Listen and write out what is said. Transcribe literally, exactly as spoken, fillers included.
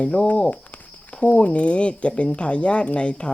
โลก ผู้นี้จะเป็นทายาทใน